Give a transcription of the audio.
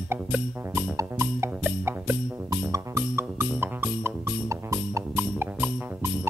(no speech)